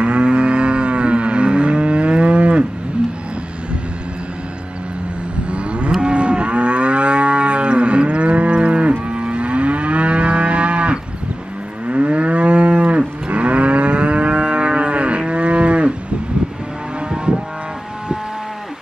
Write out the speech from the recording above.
(no speech)